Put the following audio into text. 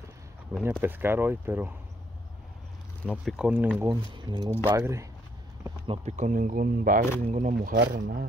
Vine a pescar hoy, pero no picó ningún bagre. No picó ningún bagre, ninguna mojarra, nada.